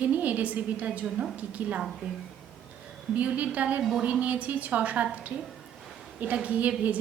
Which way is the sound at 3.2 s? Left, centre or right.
Right.